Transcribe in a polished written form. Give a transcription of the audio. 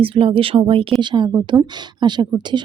ব্লগে সবাইকে স্বাগতম। আশা করছি।